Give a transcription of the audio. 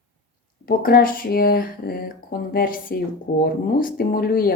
Покращує конверсію корму, стимулює.